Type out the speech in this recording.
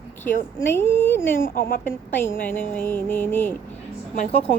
เขียวนิดนึงออกมาเป็นติ่งหน่อยนึงนี่นี่นี่ มันก็คง